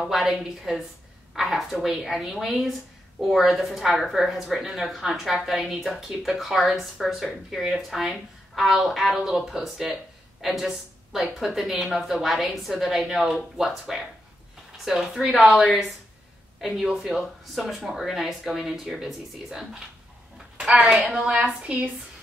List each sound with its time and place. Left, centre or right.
0.1 s a woman's voice: centre
15.3 s a woman's voice: centre
16.9 s a woman's voice: centre
20.5 s speech: right
21.5 s a woman's voice: right